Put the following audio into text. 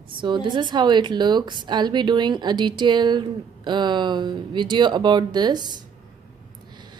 So this is how it looks. I'll be doing a detailed video about this.